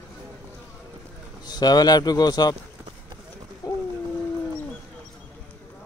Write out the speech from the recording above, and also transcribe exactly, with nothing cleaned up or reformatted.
Seven left to go, sir.